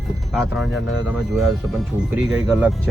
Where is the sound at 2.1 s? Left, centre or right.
Centre.